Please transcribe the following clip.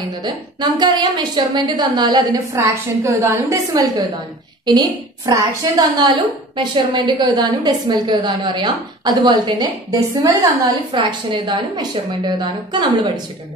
പറയുന്നത്. നമുക്കറിയാം മെഷർമെന്റ് തന്നാൽ അതിന് ഫ്രാക്ഷൻ എഴുതാനും ഡെസിമൽ എഴുതാനും. ഇനി ഫ്രാക്ഷൻ തന്നാലും മെഷർമെന്റ് എഴുതാനും ഡെസിമൽ എഴുതാനും അറിയാം. അതുപോലെ തന്നെ ഡെസിമൽ തന്നാലും ഫ്രാക്ഷൻ എഴുതാനും മെഷർമെന്റ് എഴുതാനും ഒക്കെ നമ്മൾ പഠിച്ചിട്ടുണ്ട്.